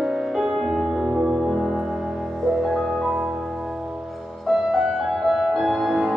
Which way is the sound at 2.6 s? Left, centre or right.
Centre.